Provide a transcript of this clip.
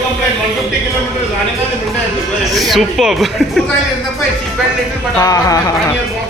Complaint, 150 kilometers running on the midnight. Super. She felt little, but ಹಾ, ಹಾ, ಹಾ, ಹಾ. Box.